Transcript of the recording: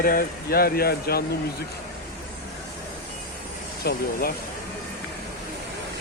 Yer yer canlı müzik çalıyorlar.